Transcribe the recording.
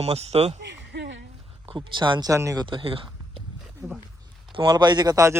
मस्त, खूप छान छान निघतो हे का. तुम्हाला पाहिजे का ताजे?